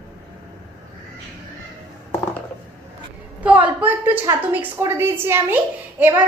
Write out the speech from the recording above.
তো অল্প একটু ছাতু মিক্স করে দিয়েছি আমি। এবার